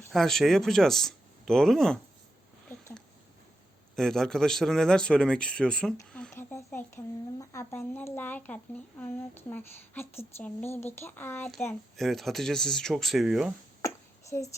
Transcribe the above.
Her şeyi yapacağız. Doğru mu? Peki. Evet, arkadaşlara neler söylemek istiyorsun? Arkadaşlar, kanalıma abone, like atmayı unutmayın. Hatice Melike Adem. Evet, Hatice sizi çok seviyor. Siz.